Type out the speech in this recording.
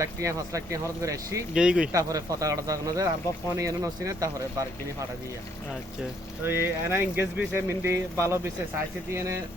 লাখ টিয়া, 5 লাখ টিয়া খরচ গরি আইস্যি। গেই গই। তারপরে ফতাকাটা জাগা ন দের, আর বা ফোন ইয়ানো ন চিনে, তারপরে বাড়িত নিয়ে ফাটাই দিয়ে। আচ্ছা। তো এই এনে এঙ্গেজ ভিসা, মিন্দি ভালো ভিসা চাইছে দিয়ে এনে।